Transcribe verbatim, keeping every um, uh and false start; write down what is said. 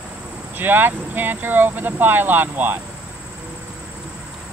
Just canter over the pylon once.